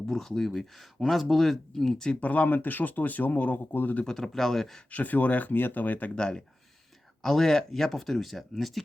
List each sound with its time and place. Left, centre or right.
0.1 s speech: centre
2.0 s speech: left
4.0 s speech: centre
4.9 s speech: left
6.1 s speech: centre